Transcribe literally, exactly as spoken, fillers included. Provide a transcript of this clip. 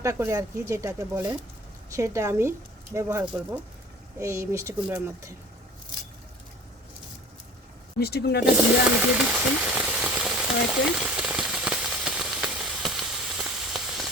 করে আর কি যেটাকে বলে, সেটা আমি ব্যবহার করব এই মিষ্টি কুমড়ার মধ্যে। মিষ্টি কুমড়াটা ধুয়ে আমি দিয়ে দিচ্ছি কড়াইতে।